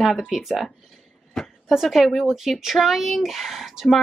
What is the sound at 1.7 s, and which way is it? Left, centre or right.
Speech, centre.